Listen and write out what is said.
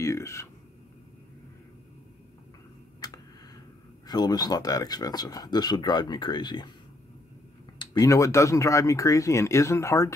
Use. Filament's not that expensive. This would drive me crazy. But you know what doesn't drive me crazy and isn't hard